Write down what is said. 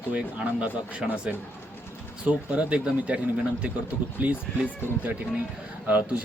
तो एक आनंदाचा क्षण असेल. सो परत एकदा मी त्या ठिकाणी विनंती करतो की प्लीज प्लीज करून त्या ठिकाणी तुझ्या.